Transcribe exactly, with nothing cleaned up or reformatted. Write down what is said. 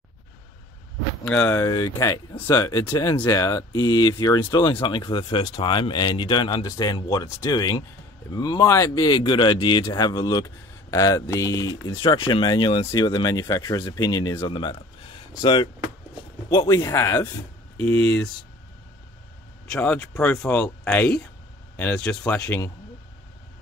Okay, so it turns out if you're installing something for the first time and you don't understand what it's doing, it might be a good idea to have a look at the instruction manual and see what the manufacturer's opinion is on the matter. So what we have is charge profile A, and it's just flashing.